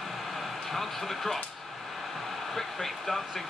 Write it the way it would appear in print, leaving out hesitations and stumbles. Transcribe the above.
Chance for the cross. Quick feet dancing.